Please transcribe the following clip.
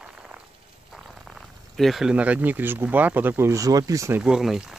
Приехали на родник Рижгуба по такой живописной горной